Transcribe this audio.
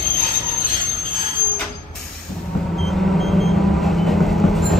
(no speech)